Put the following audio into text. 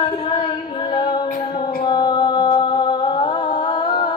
إلا الله.